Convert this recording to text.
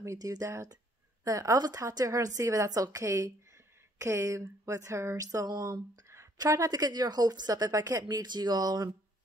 Let me do that. But I will talk to her and see if that's okay with her. So try not to get your hopes up if I can't meet you all in